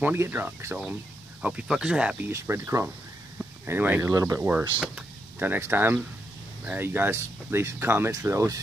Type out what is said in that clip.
Want to get drunk, so hope you fuckers are happy. You spread the corona. Anyway, a little bit worse. Till next time, you guys leave some comments for those.